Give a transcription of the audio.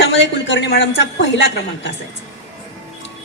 त्यामध्ये कुलकर्णी मॅडमचा पहिला क्रमांक असायचा.